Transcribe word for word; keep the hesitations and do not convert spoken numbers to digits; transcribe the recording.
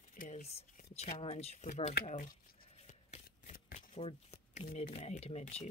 is the challenge for Virgo for mid-May to mid-June?